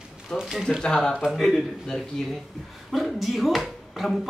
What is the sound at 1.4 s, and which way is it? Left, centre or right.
Speech, centre.